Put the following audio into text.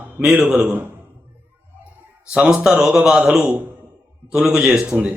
మేలు కలుగును. సమస్త రోగబాధలు తొలుగు చేస్తుంది.